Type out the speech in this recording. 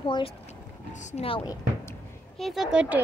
Horse, Snowy. He's a good dude.